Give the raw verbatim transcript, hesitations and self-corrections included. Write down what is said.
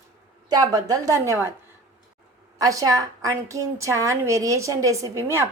त्याबद्दल धन्यवाद. अशा आणखीन छान व्हेरिएशन रेसिपी मी.